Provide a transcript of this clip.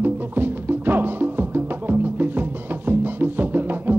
(no speech)